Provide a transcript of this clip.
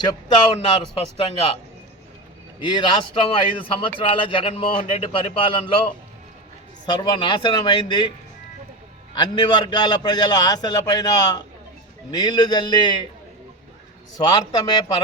చెప్తా ఉన్నారు స్పష్టంగా. ఈ రాష్ట్రం 5 సంవత్సరాల జగన్మోహన్ రెడ్డి పరిపాలనలో సర్వనాశనమైంది. అన్ని వర్గాల ప్రజల ఆశలపైన నీళ్లు జల్లి స్వార్థమే.